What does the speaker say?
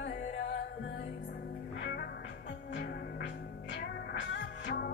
Our lives.